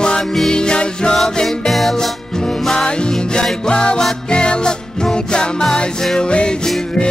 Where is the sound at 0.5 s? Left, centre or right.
Left.